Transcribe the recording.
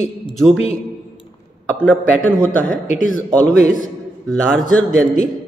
जो भी अपना पैटर्न होता है, it is always larger than the